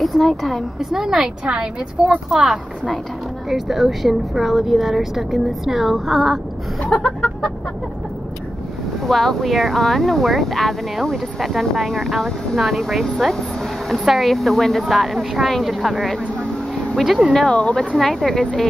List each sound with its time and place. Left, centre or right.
0.0 s speech: centre
1.4 s a woman's voice: centre
6.9 s chicken: centre
9.0 s speech: centre
17.3 s speech: centre